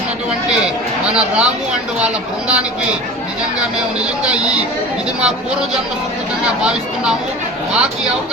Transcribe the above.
మన రాము అండ్ వాళ్ళ బృందానికి నిజంగా మేము ఇది మా పూర్వజన్మ సుకృతంగా భావిస్తున్నాము. మాకు ఈ అవకాశం.